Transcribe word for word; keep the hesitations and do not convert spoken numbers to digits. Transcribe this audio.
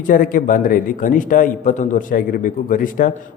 ವಿಚಾರಕ್ಕೆ ಬಂದರೆ ಇಲ್ಲಿ ಕನಿಷ್ಠ ಇಪ್ಪತ್ತೊಂದು ವರ್ಷ ಆಗಿರಬೇಕು, ಗರಿಷ್ಠ.